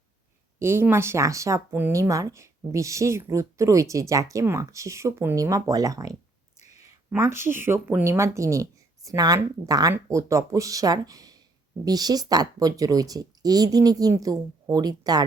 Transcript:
এই মাসে আসা পূর্ণিমার বিশেষ গুরুত্ব রয়েছে, যাকে মাঘশিষ্য পূর্ণিমা বলা হয়। মাঘশিষ্য পূর্ণিমার দিনে স্নান, দান ও তপস্যার বিশেষ তাৎপর্য রয়েছে। এই দিনে কিন্তু হরিদ্বার।